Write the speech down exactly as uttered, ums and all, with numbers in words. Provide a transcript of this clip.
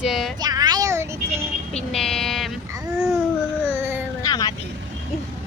ചായ കുടിച്ച്. പിന്നെ ആ മതി.